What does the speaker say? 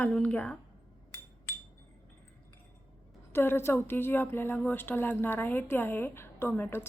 घालून घ्या. तर चौथी जी आपल्याला गोष्ट लागणार आहे ती आहे टोमॅटो.